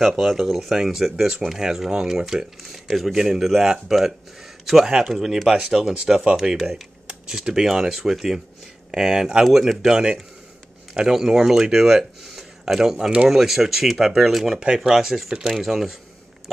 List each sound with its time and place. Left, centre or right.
0.2 s speech: centre
6.5 s speech: centre